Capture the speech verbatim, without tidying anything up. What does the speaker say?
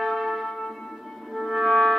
(no speech)